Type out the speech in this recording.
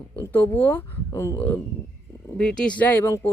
তবুও ব্রিটিশরা এবং।